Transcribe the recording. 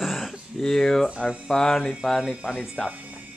You are funny, funny, funny stuff.